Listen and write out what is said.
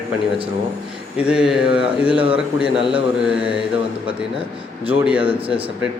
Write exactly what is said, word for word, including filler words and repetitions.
பண்ணி வச்சுருவோம். இது இதில் வரக்கூடிய நல்ல ஒரு இதை வந்து பார்த்திங்கன்னா ஜோடி அதை செப்பரேட்.